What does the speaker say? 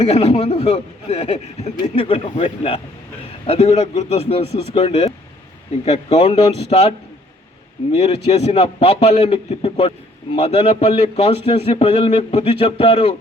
కన్నా ముందు దీన్ని కూడా పోయినా అది కూడా గుర్తొస్తుంది, చూసుకోండి. ఇంకా count down start. మీరు చేసిన పాపాలే మీకు తిప్పి మదనపల్లి కాన్స్టిట్యున్సీ ప్రజలు మీకు బుద్ధి చెప్తారు.